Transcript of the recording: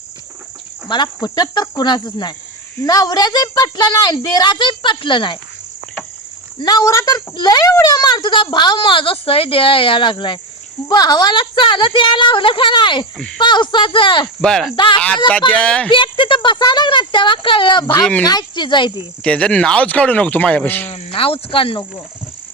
मला पटत तर कुणाचच नाही. नवऱ्याचंही पटलं नाही, देराचंही पटलं नाही. नवरा तर लय उड्या मारतो का, भाव माझा सय द्या या लागलाय. भावाला चालत यायला लावलं का नाही पावसाचं? बर, आता दाताला पाणी पेत तिथं बसावं लागणार, तेव्हा कळलं भाव काय चीज आहे ती. त्याचं नावच काढू नको तू माझ्यापाशी. नावच काढ नको.